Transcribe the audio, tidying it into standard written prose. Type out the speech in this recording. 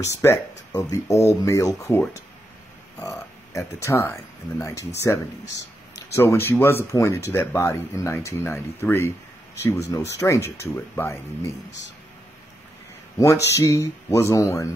Respect of the all-male court at the time in the 1970s. So when she was appointed to that body in 1993, she was no stranger to it by any means. Once she was on